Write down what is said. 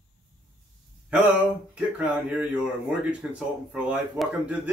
Hello, Kit Crown here, your mortgage consultant for life. Welcome to